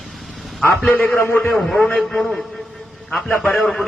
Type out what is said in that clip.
आपले लेकरं मोठे होऊ नयेत म्हणून आपल्या बऱ्यावर कोणी.